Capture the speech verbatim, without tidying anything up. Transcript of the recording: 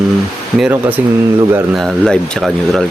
Meron kasing lugar na live tsaka neutral.